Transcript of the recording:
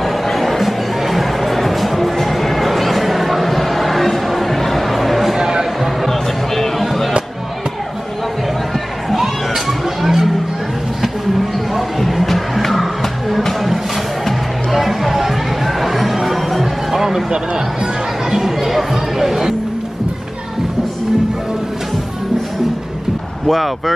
Wow, very.